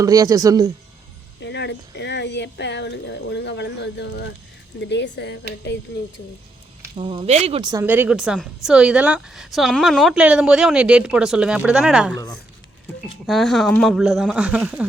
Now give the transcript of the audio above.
சொல்கிறியா? சரி சொல்லு. ஏன்னா இது எப்போ ஒழுங்காக வளர்ந்து வருதோ அந்த டேஸை கரெக்டாக இது பண்ணி வச்சுக்கணும். Very good Sam, very good Sam. So இதெல்லாம், ஸோ அம்மா நோட்டில் எழுதும்போதே உன்னை டேட் போட சொல்லுவேன், அப்படி தானேடா? ஆஹா, அம்மா புள்ள தானா?